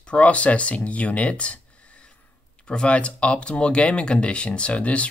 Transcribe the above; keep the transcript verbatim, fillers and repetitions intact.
Processing unit provides optimal gaming conditions. So this